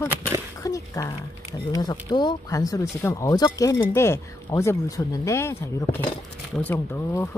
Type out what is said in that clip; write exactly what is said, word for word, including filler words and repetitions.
크니까. 자, 요 녀석도 관수를 지금 어저께 했는데, 어제 물 줬는데, 자, 요렇게 요 정도.